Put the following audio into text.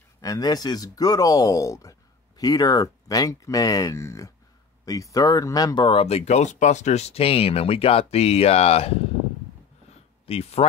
And this is good old Peter Venkman, the third member of the Ghostbusters team. And we got the